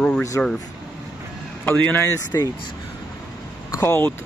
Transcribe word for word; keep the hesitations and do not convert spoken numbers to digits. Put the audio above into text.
Reserve of the United States, called.